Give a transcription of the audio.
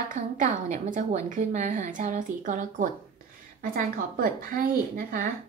ครั้งเก่าเนี่ยมันจะหวนขึ้นมาหาชาวราศีกรกฎ อาจารย์ขอเปิดไพ่นะคะ